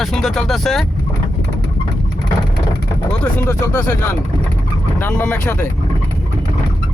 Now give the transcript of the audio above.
সুন্দর চলতেছে, কত সুন্দর চলতেছে যান, ডান বাম একসাথে।